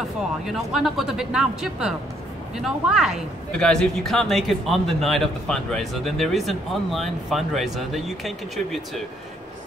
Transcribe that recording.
For? You know, why not go to Vietnam cheaper? You know why? So guys, if you can't make it on the night of the fundraiser, then there is an online fundraiser that you can contribute to.